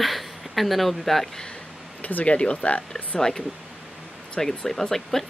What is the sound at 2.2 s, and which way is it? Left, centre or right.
Speech, left.